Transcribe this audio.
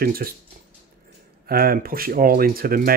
To push it all into the